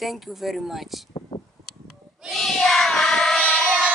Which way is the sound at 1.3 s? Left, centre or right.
Left.